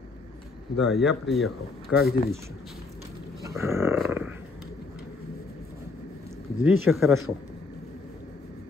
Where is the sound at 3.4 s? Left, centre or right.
Centre.